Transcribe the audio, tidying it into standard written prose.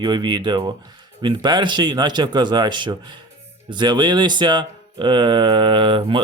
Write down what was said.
Його відео. Він перший почав казати, що з'явилися.